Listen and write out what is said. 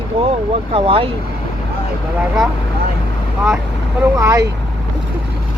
Ko, huwag kaway. Ay, talaga? Ay, anong ay?